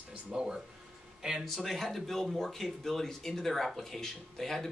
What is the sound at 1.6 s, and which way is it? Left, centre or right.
Speech, centre.